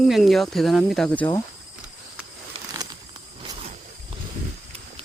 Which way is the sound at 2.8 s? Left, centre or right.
Centre.